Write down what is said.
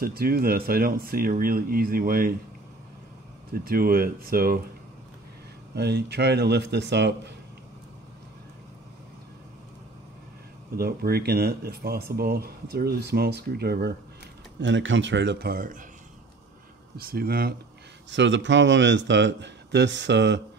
To do this, I don't see a really easy way to do it, so I try to lift this up without breaking it if possible. It's a really small screwdriver and it comes right apart. You see that? So the problem is that this